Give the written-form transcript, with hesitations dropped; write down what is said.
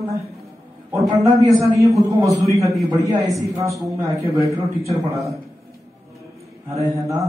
है। और पढ़ना भी ऐसा नहीं है खुद को मजदूरी करनी है, बढ़िया ऐसी क्लास रूम में आके बैठ रहे हो, टीचर पढ़ा रहा है, अरे है ना।